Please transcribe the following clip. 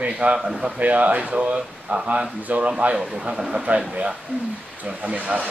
Kha kan va phei a, Aizawl ah khan Mizoram aiawh tur khan kan va trial ve a, chuan khami kha.